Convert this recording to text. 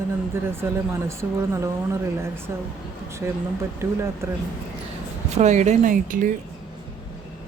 എന്ത് രസമല്ലേ, മനസ്സ് പോലും നല്ലോണം റിലാക്സ് ആവും. പക്ഷേ എന്നും പറ്റൂല അത്ര. ഫ്രൈഡേ നൈറ്റിൽ.